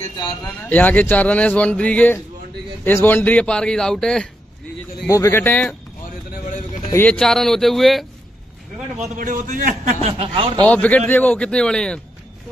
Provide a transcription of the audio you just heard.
यहाँ के 4 रन है इस बाउंड्री के, इस बाउंड्री के पार की आउट है, वो विकेट है। और इतने बड़े विकेट ये 4 रन होते हुए विकेट बहुत बड़े होते हैं। और विकेट देखो कितने बड़े हैं।